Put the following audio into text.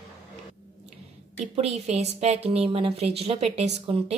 ఇప్పుడు ఈ ఫేస్ ప్యాక్ని మనం ఫ్రిడ్జ్లో పెట్టేసుకుంటే.